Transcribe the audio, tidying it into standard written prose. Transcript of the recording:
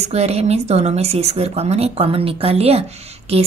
Square है, means दोनों में सी स्क्वायर कॉमन है, कॉमन निकाल लिया। के।